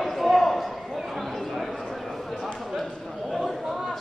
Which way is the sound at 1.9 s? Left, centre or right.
Centre.